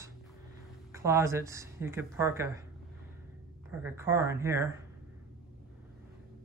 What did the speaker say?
Closets. You could park a car in here.